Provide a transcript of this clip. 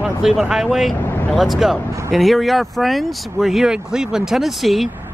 On Cleveland Highway, and let's go. And here we are, friends. We're here in Cleveland, Tennessee.